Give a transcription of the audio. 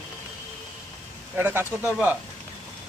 একটা কাজ করতে পারবা?